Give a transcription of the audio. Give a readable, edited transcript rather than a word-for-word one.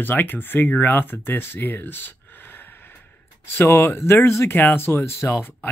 I can figure out that this is. So there's the castle itself.